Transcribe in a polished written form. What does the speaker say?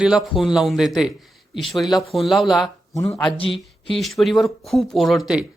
Phone लावून देते. ईश्वरीला phone लावला म्हणून आजी ही ईश्वरीवर खूप ओरडते.